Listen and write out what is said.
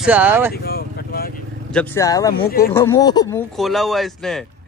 से आया हुआ है, जब से आया हुआ है, मुंह खोला हुआ है इसने।